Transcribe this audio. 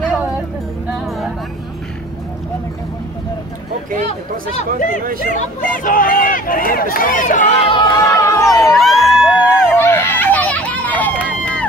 Ok, entonces continuation. Ya empezamos.